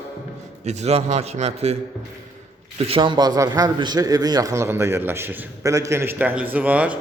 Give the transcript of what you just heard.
İcra hakimiyyəti, dükan, bazar, hər bir şey evin yaxınlığında yerləşir. Belə geniş dəhlizi var.